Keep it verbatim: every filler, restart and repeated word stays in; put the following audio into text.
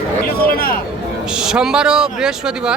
সোমবার ও বৃহস্পতিবার।